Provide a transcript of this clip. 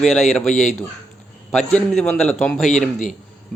2025. 1898.